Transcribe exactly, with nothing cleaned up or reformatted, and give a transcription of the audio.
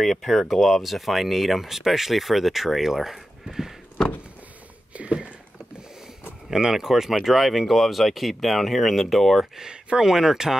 A pair of gloves if I need them, especially for the trailer. And then of course my driving gloves I keep down here in the door for winter time.